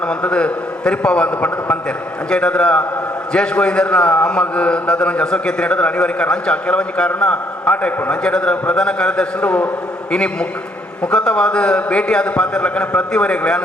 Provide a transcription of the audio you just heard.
ಅಂತದ್ದು ತೆರಿಪಾವ ಅಂತ ಪಂಡದು ಪಂತೇರು. ಅಂಚೇಟಾದ್ರ ಜಯೇಶ್ ಗೋವಿಂದರ್ನ ಅಮ್ಮಗ್ ದಾದನ ಒಂಜಿ ಅಸೌಖ್ಯತೆ ನಡೆದ್ರೆ ಅನಿವಾರ್ಯ ಕಾರಣ ಅಂಚ ಕೆಲವೊಂಜಿ ಕಾರಣ ಆ ಟೈಪ್. ಅಂಚೇಟಾದ್ರ ಪ್ರಧಾನ ಕಾರ್ಯದರ್ಶಿಗಳು ಇನಿ ಮುಖತವಾದ ಭೇಟಿಯಾದ ಪಾತ್ರ ಲಕ್ಕನೆ ಪ್ರತಿ ವರೆಗೆ.